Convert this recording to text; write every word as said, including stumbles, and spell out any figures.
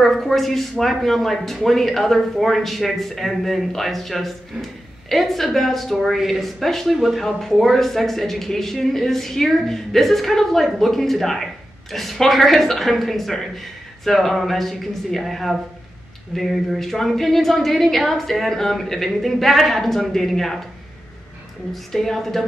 Of course, he's swiping on like twenty other foreign chicks, and then it's just, it's a bad story, especially with how poor sex education is here. This is kind of like looking to die, as far as I'm concerned. So um, as you can see, I have very, very strong opinions on dating apps, and um, if anything bad happens on a dating app, stay out the